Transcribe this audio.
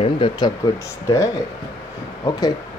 It's a good stay. Okay.